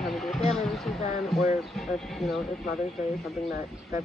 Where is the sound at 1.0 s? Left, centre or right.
Left.